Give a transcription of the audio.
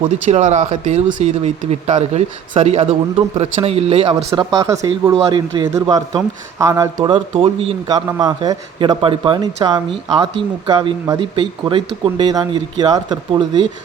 பொதுச் செயலாளராக தேர்வு செய்து வைத்து விட்டார்கள். சரி, அது ஒன்றும் பிரச்சனை இல்லை, அவர் சிறப்பாக செயல்படுவார் என்று எதிர்பார்த்தோம். ஆனால் தொடர் தோல்வியின் காரணமாக எடப்பாடி பழனிசாமி அதிமுகவின் மதிப்பை குறைத்து கொண்டேதான் இருக்கிறார் தற்பொழுது.